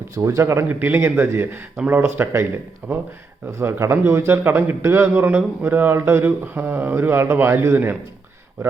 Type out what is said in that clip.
ചോദിച്ചാൽ കടം കിട്ടിയില്ലെങ്കിൽ എന്താ ചെയ്യുക? നമ്മളവിടെ സ്റ്റക്കായില്ലേ? അപ്പോൾ കടം ചോദിച്ചാൽ കടം കിട്ടുക എന്ന് പറയുന്നതും ഒരാളുടെ വാല്യൂ തന്നെയാണ്.